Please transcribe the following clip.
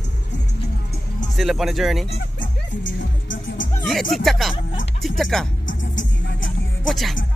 Still up on the journey. Yeah, TikToker. TikToker. Watch out.